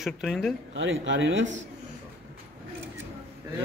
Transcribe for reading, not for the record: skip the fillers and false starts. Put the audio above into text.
Tushirib turing endi. Qarang, qaraymiz.